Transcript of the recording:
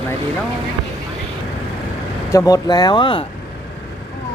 ไหนดีเนาะ จะหมดแล้วอ่ะ